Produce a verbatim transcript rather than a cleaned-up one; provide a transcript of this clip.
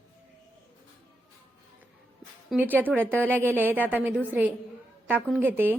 मिरच्या थोड्या तळल्या गेल्या आहेत, आता मी दुसरे टाकून घेते.